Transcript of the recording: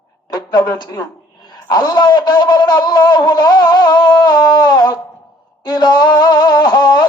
ঠিক না বেঠি? আল্লাহ এটাই বলেন, আল্লাহু লা ইলাহা।